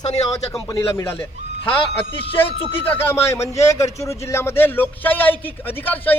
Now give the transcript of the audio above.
नावाच्या कंपनीला मिळाले. हा अतिशय चुकीचा काम आहे. म्हणजे गडचिरोली जिल्ह्यामध्ये लोकशाही आहे की अधिकारशाही?